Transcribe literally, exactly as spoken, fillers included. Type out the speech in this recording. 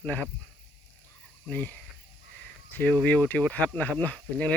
นะครับ นี่ ทิววิวทิวทัศน์นะครับเนาะเป็นยังไง